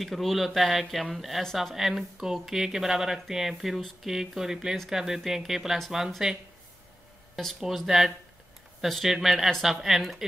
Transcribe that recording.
Rule होता है कि हम S of N को के के बराबर रखते हैं, फिर उस के को रिप्लेस कर देते हैं के प्लस 1 से। Suppose that the statement S of n।